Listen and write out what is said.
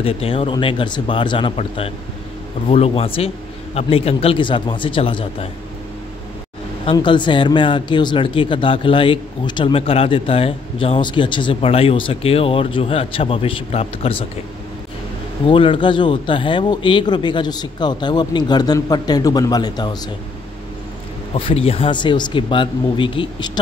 देते हैं और उन्हें घर से बाहर जाना पड़ता है और वो लोग वहाँ से अपने एक अंकल के साथ वहाँ से चला जाता है। अंकल शहर में आके उस लड़के का दाखिला एक हॉस्टल में करा देता है जहाँ उसकी अच्छे से पढ़ाई हो सके और जो है अच्छा भविष्य प्राप्त कर सके। वो लड़का जो होता है वो 1 रुपये का जो सिक्का होता है वो अपनी गर्दन पर टैटू बनवा लेता है उसे, और फिर यहाँ से उसके बाद मूवी की।